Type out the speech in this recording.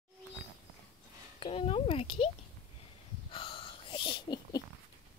What's going on, Raggy?